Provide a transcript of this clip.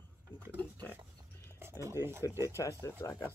You could detach. And then you could detach this like I